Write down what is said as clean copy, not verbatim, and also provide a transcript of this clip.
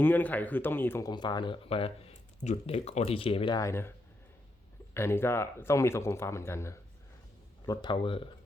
เงื่อนไขคือต้องมีทรงกลมฟ้าเนอะมาหยุด deck OTK ไม่ได้นะ อันนี้ก็ต้องมีทรงกลมฟ้าเหมือนกันนะ ลด power